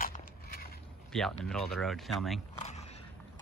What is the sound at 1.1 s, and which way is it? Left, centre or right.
Speech, centre.